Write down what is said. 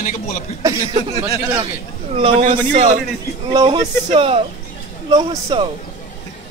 Lou Hasao. Lou Hasao. Lou Hasao.